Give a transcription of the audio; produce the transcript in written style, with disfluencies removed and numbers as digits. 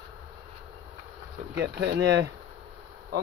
So we get put in there.